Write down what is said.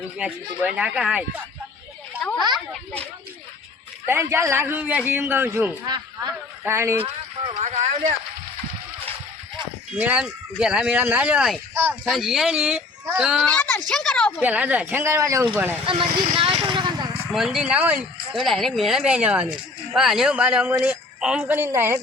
રૂપિયા છે, તું બોલ ના હાય. 3-4 લાખ રૂપિયા છે એમ કહું છું. તાણી મેળા પેલા મેળા ના જવાય, પણ જઈએ ને તો દર્શન કરવા પડે. પેલા દર્શન કરવા જવું પડે. મંદિર ના હોય તો ના. મંદિર ના હોય ને તો ડાયરેક્ટ મેળા બે જવાનું, પણ આને બાદ આમ કરીને ડાયરેક્ટ.